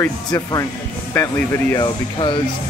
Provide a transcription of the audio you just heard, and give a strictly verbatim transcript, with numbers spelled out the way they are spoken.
Different Bentley video because